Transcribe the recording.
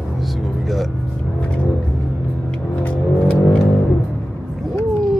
Let's see what we got. Ooh.